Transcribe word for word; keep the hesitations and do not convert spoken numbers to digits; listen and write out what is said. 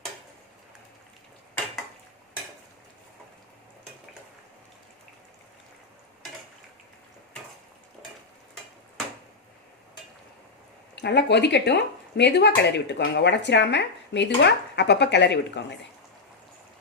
நல்லா கொதிக்கட்டும். மெதுவாக கிளறி விட்டுக்கோங்க, உடச்சிடாம மெதுவாக அப்பப்போ கிளறி விட்டுக்கோங்க. இதை.